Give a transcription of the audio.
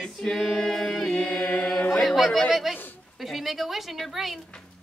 To you. Wait, wait, wait, wait, wait. Make sure you make a wish in your brain.